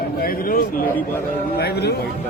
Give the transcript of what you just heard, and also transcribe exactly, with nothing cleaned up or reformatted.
Waheguru Waheguru.